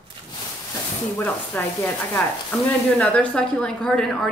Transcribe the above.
Let's see, what else did I get? I'm gonna do another succulent garden.